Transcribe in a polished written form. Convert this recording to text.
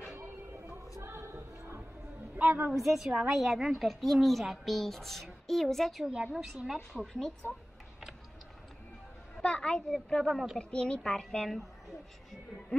Evo, uzet ću ovaj jedan Pertini repić. I uzet ću jednu šimer pufnicu. Pa ajde da probamo Pertini parfem.